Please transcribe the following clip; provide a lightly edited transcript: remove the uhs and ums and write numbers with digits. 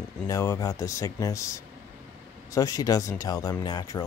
know about the sickness, so she doesn't tell them naturally.